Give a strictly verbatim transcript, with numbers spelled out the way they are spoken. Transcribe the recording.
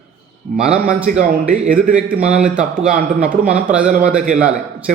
మనం మంచిగా ఉండి ఎదుటి వ్యక్తి మనల్ని తప్పుగా అంటున్నప్పుడు మనం ప్రజల వద్దకు వెళ్ళాలి.